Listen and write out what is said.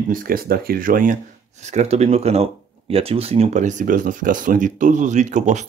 Não esquece de dar aquele joinha, se inscreve também no meu canal e ativa o sininho para receber as notificações de todos os vídeos que eu posto.